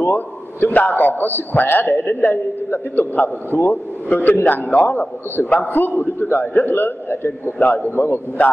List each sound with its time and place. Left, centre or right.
0.0 s a man's voice: left